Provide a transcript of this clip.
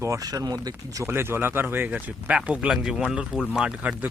বর্ষার মধ্যে কি জলে জলাকার হয়ে গেছে, ব্যাপক লাগছে, ওয়ান্ডারফুল। মাঠ ঘাট।